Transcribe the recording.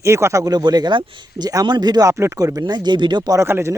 এই কথাগুলো বলে গেলাম যে এমন ভিডিও আপলোড করবেন না যে ভিডিও পরকালের জন্য।